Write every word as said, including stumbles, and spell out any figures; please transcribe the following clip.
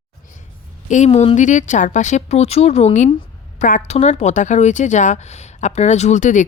এই মন্দিরের চারপাশে প্রচুর রঙিন প্রার্থনার পতাকা রয়েছে, যা আপনারা ঝুলতে।